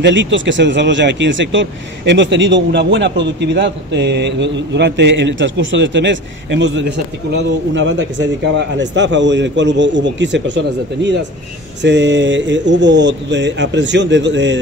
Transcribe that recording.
Delitos que se desarrollan aquí en el sector. Hemos tenido una buena productividad durante el transcurso de este mes. Hemos desarticulado una banda que se dedicaba a la estafa, en el cual hubo 15 personas detenidas. Hubo aprehensión de